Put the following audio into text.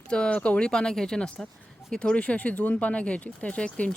कवळी पानं घ्यायची नसतात, ही थोडीशी अशी जून पानं घ्यायची, त्याच्या एक तीन.